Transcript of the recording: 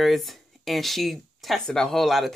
And she tested a whole lot of